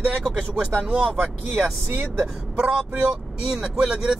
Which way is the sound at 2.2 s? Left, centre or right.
Right.